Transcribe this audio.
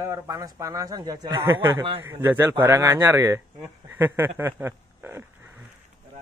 Panas-panasan jajal awak, Mas. Jajal barang anyar ya.